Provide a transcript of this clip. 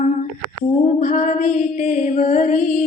उभा विटेवरी.